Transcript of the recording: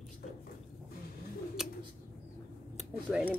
Dua ini.